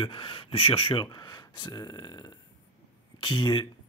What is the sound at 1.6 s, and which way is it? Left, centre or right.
Speech, left.